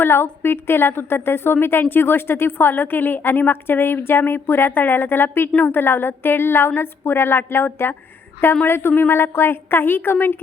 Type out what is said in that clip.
लावू, पीठ तेलात उतरते. सो मी त्यांची गोष्ट ती फॉलो केली आणि मागच्या वेळी ज्या मी पुऱ्या तळ्याला त्याला पीठ नव्हतं लावलं, तेल लावूनच पुऱ्या लाटल्या होत्या. त्यामुळे तुम्ही मला काही कमेंट.